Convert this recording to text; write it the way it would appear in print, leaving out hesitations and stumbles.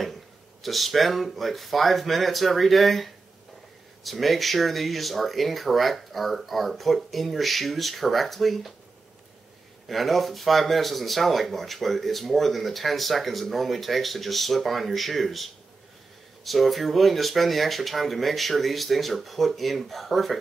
To spend like 5 minutes every day to make sure these are put in your shoes correctly. And I know if 5 minutes doesn't sound like much, but it's more than the 10 seconds it normally takes to just slip on your shoes. So if you're willing to spend the extra time to make sure these things are put in perfectly,